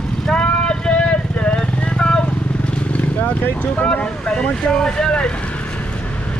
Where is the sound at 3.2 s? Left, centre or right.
Left; by 5.3 s centre.